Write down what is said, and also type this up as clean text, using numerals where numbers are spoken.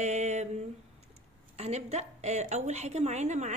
هنبدأ. أول حاجة معانا.